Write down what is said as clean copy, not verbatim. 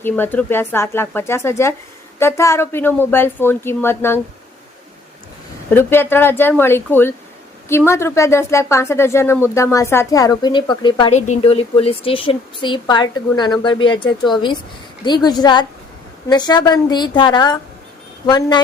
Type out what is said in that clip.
કિંમત રૂપિયા 7,50,000 તથા આરોપીનો મોબાઈલ ફોન કિંમતના રૂપિયા 3,000 મળી કુલ કિંમત રૂપિયા 10,65,000ના મુદ્દામાલ સાથે આરોપીને પકડી પાડી Dindoli police station C part ગુના number 2024 the Gujarat નશાબંધી ધારા 19.